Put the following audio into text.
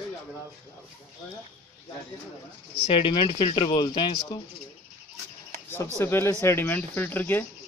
Sediment filter बोलते हैं इसको। सबसे पहले सेडिमेंट फिल्टर के।